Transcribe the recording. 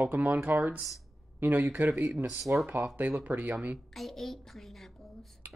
Pokemon cards. You know, you could have eaten a Slurpuff. They look pretty yummy. I ate pineapples.